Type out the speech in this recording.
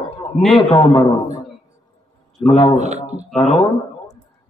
نیک کاؤں برون۔ ملاو برون۔